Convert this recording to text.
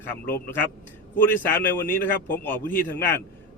คำลบนะครับคู่ที่ 3 ในวันนี้นะครับ ผมออกไปที่ทางด้าน